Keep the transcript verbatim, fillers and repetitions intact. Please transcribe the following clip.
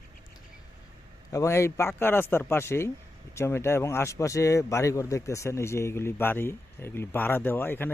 এবং এই পাকা রাস্তার পাশেই জমিটা এবং আশপাশে বাড়িঘর দেখতেছেন, এই যে এগুলি বাড়ি, এগুলি ভাড়া দেওয়া এখানে।